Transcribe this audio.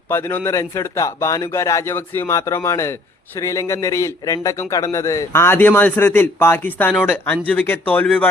11 റൺസെടുത്ത ഭാനുക രാജപക്സെയും മാത്രമാണ് ശ്രീലങ്കൻ നിരയിൽ രണ്ടക്കം കടന്നത്. ആദ്യ മത്സരത്തിൽ പാകിസ്ഥാനോട് 5 വിക്കറ്റ് തോൽവി.